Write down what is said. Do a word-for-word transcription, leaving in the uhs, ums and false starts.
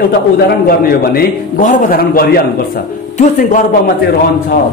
एउटा उदाहरण गर्ने हो भने गर्भधारण गरिहाल्नुपर्छ, त्यो चाहिँ गर्भमा चाहिँ रहन्छ।